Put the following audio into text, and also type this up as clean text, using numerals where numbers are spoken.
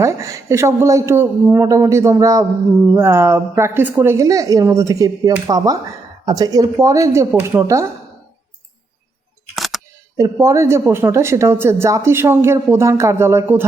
হয়। এসবগুলো একটু মোটামুটি তোমরা প্র্যাকটিস করে গেলে এর মধ্যে থেকে পাবা। আচ্ছা, এরপরের যে প্রশ্নটা সেটা হচ্ছে জাতিসংঘের প্রধান কার্যালয় কোথায়?